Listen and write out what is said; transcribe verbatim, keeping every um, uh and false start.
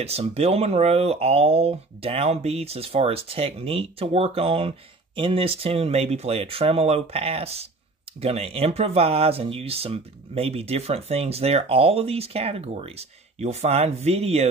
Some Bill Monroe all downbeats as far as technique to work on in this tune. Maybe play a tremolo pass. Gonna improvise and use some maybe different things there. All of these categories, you'll find videos.